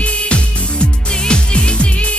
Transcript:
(no speech)